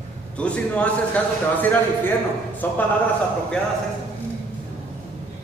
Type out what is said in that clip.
Tú si no haces caso te vas a ir al infierno. ¿Son palabras apropiadas esas?